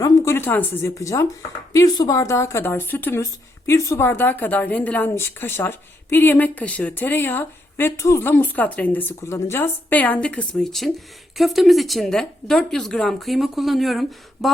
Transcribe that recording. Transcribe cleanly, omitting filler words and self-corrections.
Glutensiz yapacağım. 1 su bardağı kadar sütümüz, 1 su bardağı kadar rendelenmiş kaşar, 1 yemek kaşığı tereyağı ve tuzla muskat rendesi kullanacağız. Beğendi kısmı için. Köftemiz için de 400 gram kıyma kullanıyorum.